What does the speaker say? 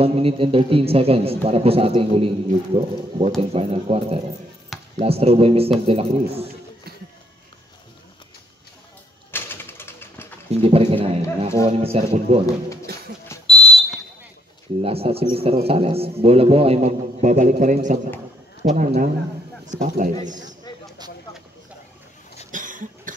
1 minute and 13 seconds para po sa ating huling yugto, fourth and final quarter. Last throw by Mr. De La Cruz. Hindi pa rin kinain. Nakuha ni Mr. Bunbon. Last touch si Mr. Rosales. Bola po ay magbabalik pa rin sa punan ng Spotlights.